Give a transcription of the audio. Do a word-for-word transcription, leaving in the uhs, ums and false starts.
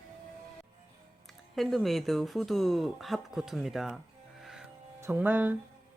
핸드메이드 후드 하프코트입니다. 정말.